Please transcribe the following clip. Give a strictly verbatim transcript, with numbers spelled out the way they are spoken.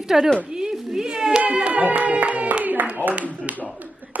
गिफ्टहरू।